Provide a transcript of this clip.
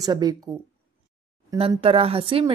ಬೇಕು. ನಂತರ ಹಸಿ.